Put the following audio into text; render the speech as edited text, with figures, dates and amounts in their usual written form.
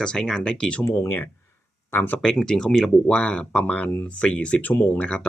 จะใช้งานได้กี่ชั่วโมงเนี่ย ตามสเปคจริงๆเขามีระบุว่าประมาณ 40 ชั่วโมงนะครับ